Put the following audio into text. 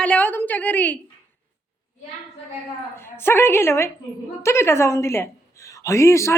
आल्या हो तुमच्या घरी? सगळे गेले होय? तुम्ही का जाऊन दिल्या? अई.